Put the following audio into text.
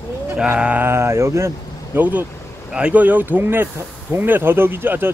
야, 여기는 여기도 아 이거 여기 동네 더덕이죠? 아, 저.